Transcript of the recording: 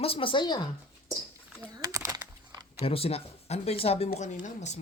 Mas masaya. Yeah. Pero ano ba yung sabi mo kanina? Mas